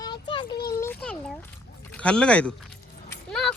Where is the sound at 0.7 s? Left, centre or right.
Centre.